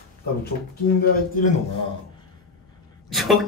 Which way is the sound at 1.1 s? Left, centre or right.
Left.